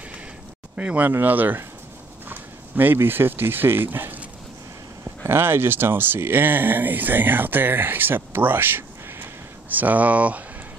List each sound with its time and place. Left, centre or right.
0.7 s speech: right
5.2 s speech: right